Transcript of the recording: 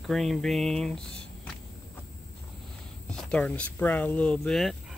Green beans starting to sprout a little bit.